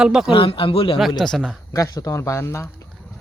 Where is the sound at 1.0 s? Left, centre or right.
Centre.